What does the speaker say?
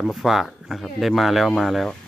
มาฝากนะครับ ได้มาแล้วมาแล้ว